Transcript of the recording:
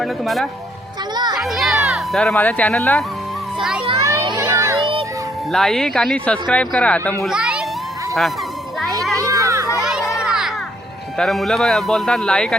वाटलं तुम्हाला? तर माझ्या चॅनलला लाईक आणि सबस्क्राईब करा. तर मुलं, हां, तर मुलं बोलतात लाईक.